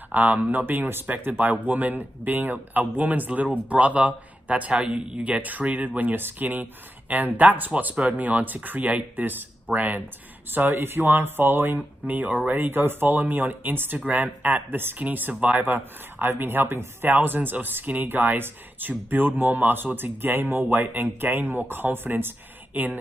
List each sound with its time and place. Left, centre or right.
0.1 s speech: right
7.9 s speech: right
10.7 s speech: right